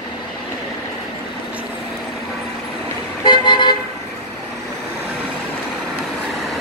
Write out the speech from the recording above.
(no speech)